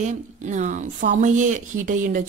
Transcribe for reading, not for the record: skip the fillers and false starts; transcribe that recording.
Form అయ్యే heat అయ్యి ఉండొచ్చు.